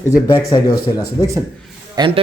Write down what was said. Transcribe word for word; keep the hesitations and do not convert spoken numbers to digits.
এই যে ব্যাক সাইডেও সেল আছে, দেখছেন? অ্যান্টি।